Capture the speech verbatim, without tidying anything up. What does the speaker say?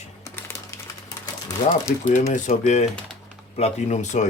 Zaaplikujemy sobie Platinum Soil.